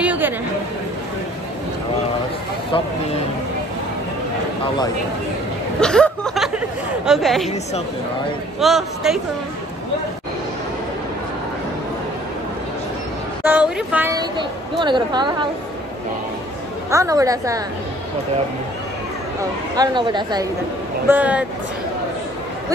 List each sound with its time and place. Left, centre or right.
0.0 s chatter: centre
5.8 s a sound: centre
7.1 s a man's voice: centre
8.5 s a man's voice: centre
13.4 s a woman's voice: centre
16.9 s a woman's voice: centre
19.7 s a woman's voice: centre
21.1 s a man's voice: centre